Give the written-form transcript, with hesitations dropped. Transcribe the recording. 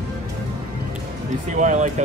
You see why I like